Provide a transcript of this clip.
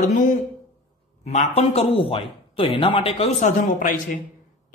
બળનું માપન કરવું હોય તો એના માટે કયું સાધન વપરાય છે?